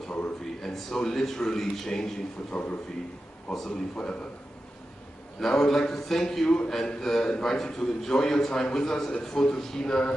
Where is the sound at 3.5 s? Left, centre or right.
Centre.